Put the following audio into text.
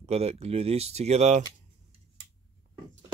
Got to glue this together.